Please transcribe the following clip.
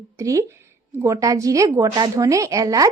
গোটা জিরে, গোটা ধনে, এলাচ।